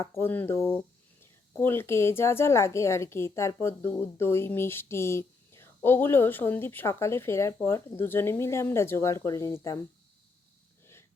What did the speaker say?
আকন্দ, কলকে যা যা লাগে আর কি। তারপর দুধ, দই, মিষ্টি, ওগুলো সন্দীপ সকালে ফেরার পর দুজনে মিলে আমরা জোগাড় করে নিতাম।